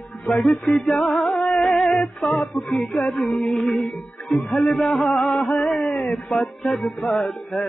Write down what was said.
बढ़ती जाए पाप की गर्मी, पिघल रहा है पत्थर पत्थर।